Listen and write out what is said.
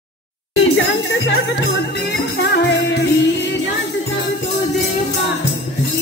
جنت سب تدھ اپائے۔ جی جنت سب تدھ اپائے۔